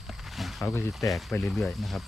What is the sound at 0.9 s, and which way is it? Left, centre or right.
Speech, centre.